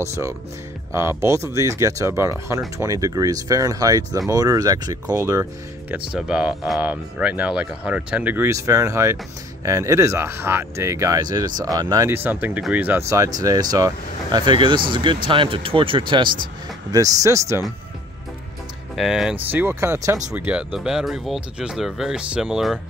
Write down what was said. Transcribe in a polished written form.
Also, both of these get to about 120 degrees Fahrenheit. The motor is actually colder, gets to about right now like 110 degrees Fahrenheit. And it is a hot day, guys. It is 90 something degrees outside today. So I figure this is a good time to torture test this system and see what kind of temps we get. The battery voltages, they're very similar.